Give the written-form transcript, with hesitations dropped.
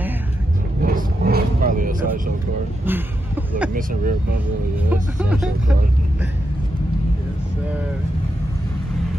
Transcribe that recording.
That's probably a sideshow car. Look, missing rear bumper, yeah, that's a sideshow car. Yes, sir.